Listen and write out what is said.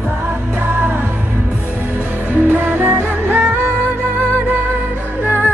Na na na na na na.